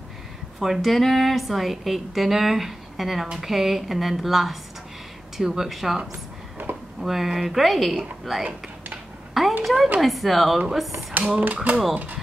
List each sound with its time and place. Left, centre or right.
0.6 s a woman's voice: centre
6.6 s a sound: right
7.0 s a woman's voice: centre
9.3 s a sound: centre
9.9 s a woman's voice: centre
11.4 s mechanisms: right
11.9 s speech: right